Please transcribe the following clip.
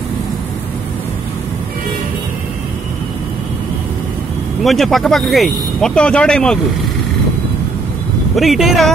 ఇంకొంచెం పక్క పక్కకి మొత్తం చోటే మాకు. ఒరే ఇటేరా.